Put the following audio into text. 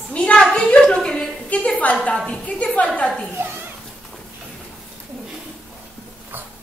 Mira, aquello es lo que... ¿Qué te falta a ti? ¿Qué te falta a ti?